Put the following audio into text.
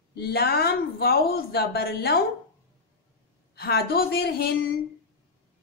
लाम वाव ज़बर लौ, हा दो ज़ेर हिन।